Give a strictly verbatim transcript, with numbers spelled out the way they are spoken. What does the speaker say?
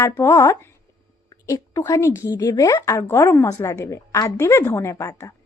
তারপর একটুখানি ঘি দেবে আর গরম মশলা দেবে আর দেবে ধনে পাতা।